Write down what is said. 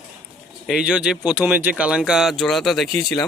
এই যে প্রথমে যে কালাঙ্কা জোড়াটা দেখিয়েছিলাম।